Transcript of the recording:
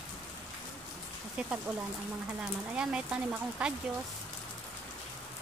Kasi tag-ulan ang mga halaman. Ayan, may tanim akong kadyos.